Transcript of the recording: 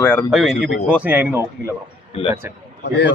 വേറെ? അയ്യോ, എനിക്ക് ബിഗ് ബോസ് ഞാൻ ഇനി നോക്കുന്നില്ല ബ്രോ. ഇല്ല. That's it.